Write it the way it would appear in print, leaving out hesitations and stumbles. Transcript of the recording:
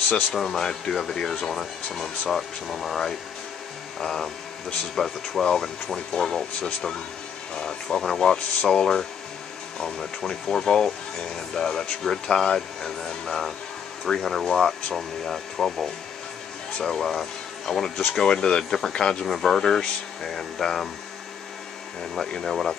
System, I do have videos on it. Some of them suck, some of them are alright. This is both a 12 and 24 volt system. 1200 watts solar on the 24 volt, and that's grid tied, and then 300 watts on the 12 volt. So I want to just go into the different kinds of inverters and let you know what I